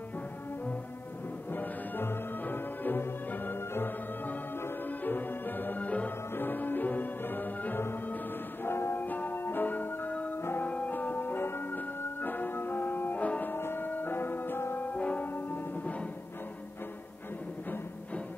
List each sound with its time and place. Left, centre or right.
1.5 s music: left
6.3 s music: left
8.6 s music: left
9.0 s music: left
13.5 s music: left
14.8 s music: left
15.3 s music: left
15.8 s music: left